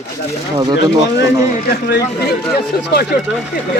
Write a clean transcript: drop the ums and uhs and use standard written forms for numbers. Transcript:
যাতে নষ্ট না হয়।